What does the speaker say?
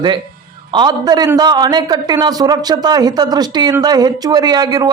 ಆದ್ದರಿಂದ ಅಣೆಕಟ್ಟಿನ ಸುರಕ್ಷತಾ ಹಿತದೃಷ್ಟಿಯಿಂದ ಹೆಚ್ಚುವರಿಯಾಗಿರುವ.